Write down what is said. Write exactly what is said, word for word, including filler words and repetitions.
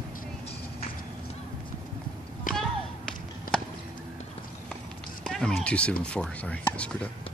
I mean two seven four, sorry, I screwed up.